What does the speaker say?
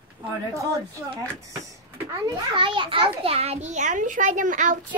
Oh, they're called Chex. I'm gonna try it out, Daddy. I'm gonna try them out.